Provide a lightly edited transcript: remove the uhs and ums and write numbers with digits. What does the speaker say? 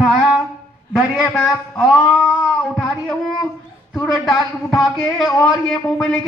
उठाया, डरिए मैम, उठा रही है वो, तुरंत डाल उठा के और ये मुंह में लेके।